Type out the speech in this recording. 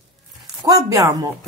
Qua abbiamo